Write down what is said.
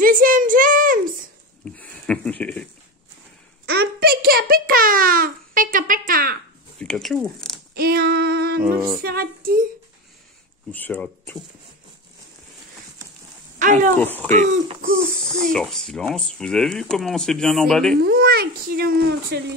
Deuxième James. Un Pika Pika. Pika Pika. Pikachu. Et un Nosferapti. Nosferatu. Alors, un coffret. Un coffret. Sort silence. Vous avez vu comment c'est bien emballé? C'est moi qui le monte celui.